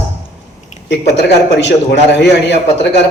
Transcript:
एक पत्रकार परिषद होणार आहे आणि या पत्रकार